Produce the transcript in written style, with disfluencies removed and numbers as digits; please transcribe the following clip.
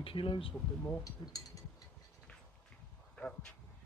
Kilos or a bit more.